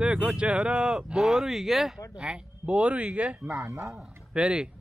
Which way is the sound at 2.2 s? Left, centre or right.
Centre.